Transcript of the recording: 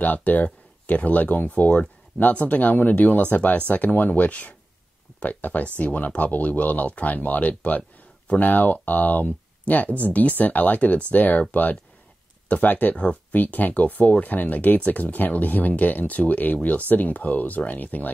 Out there, get her leg going forward. Not something I'm going to do unless I buy a second one, which if I see one, I probably will, and I'll try and mod it. But for now, yeah, it's decent. I like that it's there, but the fact that her feet can't go forward kind of negates it because we can't really even get into a real sitting pose or anything like